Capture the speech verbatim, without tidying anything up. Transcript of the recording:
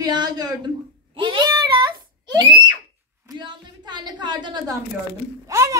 Rüya gördüm. Biliyoruz. Ne? Rüyamda bir tane kardan adam gördüm. Evet.